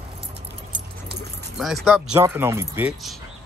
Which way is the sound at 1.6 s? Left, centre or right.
Centre.